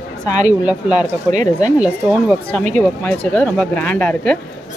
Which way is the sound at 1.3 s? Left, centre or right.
Right.